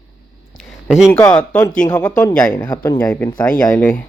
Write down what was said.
แต่จริงก็ต้นจริงเขาก็ต้นใหญ่นะครับ ต้นใหญ่เป็นไซส์ใหญ่เลย